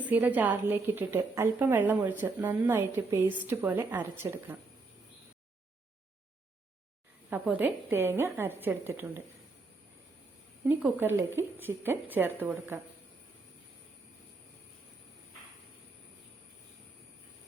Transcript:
മിക്സിയുടെ ജാറിലേക്ക് ഇട്ടിട്ട് അല്പം വെള്ളമൊഴിച്ച് നന്നായിട്ട് പേസ്റ്റ് പോലെ അരച്ചെടുക്കാം. അപ്പോൾ അതേ തേങ്ങ അരച്ചെടുത്തിട്ടുണ്ട്. ഇനി കുക്കറിലേക്ക് ചിക്കൻ ചേർത്ത് കൊടുക്കാം.